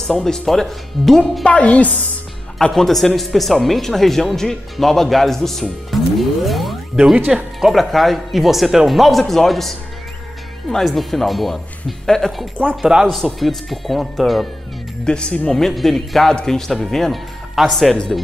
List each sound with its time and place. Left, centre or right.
0.0 s speech: centre
1.4 s a woman's voice: left
2.7 s speech: centre
7.7 s speech: centre
10.7 s speech: centre
12.6 s speech: right
13.0 s speech: centre
15.0 s speech: left
15.5 s speech: centre
16.3 s speech: centre